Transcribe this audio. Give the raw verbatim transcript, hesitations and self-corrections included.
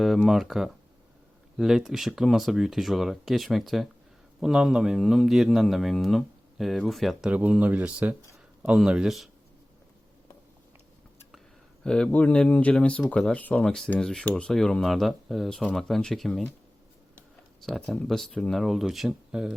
Marka L E D ışıklı masa büyüteci olarak geçmekte. Bundan da memnunum, diğerinden de memnunum. E, bu fiyatlara bulunabilirse alınabilir. E, bu ürünlerin incelemesi bu kadar. Sormak istediğiniz bir şey olursa yorumlarda e, sormaktan çekinmeyin. Zaten basit ürünler olduğu için e,